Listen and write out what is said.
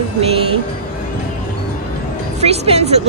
Me free spins at